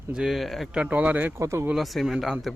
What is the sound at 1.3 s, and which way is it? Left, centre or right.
Speech, right.